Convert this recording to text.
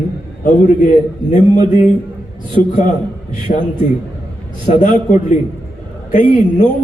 ಅವರಿಗೆ ನೆಮ್ಮದಿ, ಸುಖ, ಶಾಂತಿ ಸದಾ ಕೊಡಲಿ. ಕೈ ನೋವು.